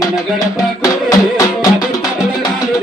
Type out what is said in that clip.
మన గడపకు ప్రభుత్వ పథకాలు.